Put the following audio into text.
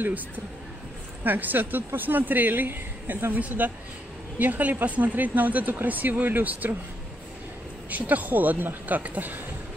Люстру. Так, все, тут посмотрели. Это мы сюда ехали посмотреть на вот эту красивую люстру. Что-то холодно как-то.